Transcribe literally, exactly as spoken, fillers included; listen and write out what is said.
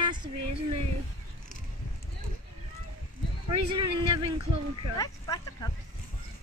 Has to be, isn't he? Or he's running never enclosure. That's buttercups.